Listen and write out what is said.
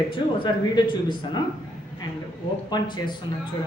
ఒకసారి వీడియో చూపిస్తాను and open చేస్తున్నాను చూడండి.